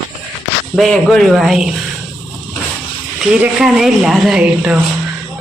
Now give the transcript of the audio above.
വേഗം ഒഴിവായി, തീരെ കനയില്ലാതായിട്ടോ.